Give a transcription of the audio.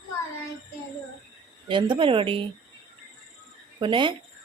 എന്താ പരിപാടി പൊന്നെ?